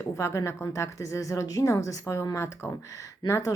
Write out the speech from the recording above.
Uwagę na kontakty z rodziną, ze swoją matką, na to,